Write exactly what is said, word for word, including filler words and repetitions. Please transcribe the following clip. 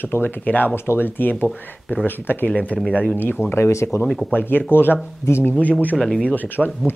Todo el que queramos, todo el tiempo, pero resulta que la enfermedad de un hijo, un revés económico, cualquier cosa, disminuye mucho la libido sexual.